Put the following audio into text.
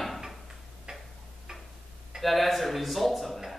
That as a result of that,